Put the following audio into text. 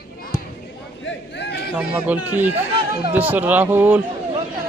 লম্বা গোল কিক, উদ্দেশ্য রাহুল।